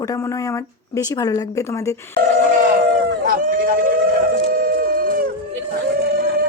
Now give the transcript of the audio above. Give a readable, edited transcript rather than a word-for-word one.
ওটা মনে হয় আমার বেশি ভালো লাগবে তোমাদের।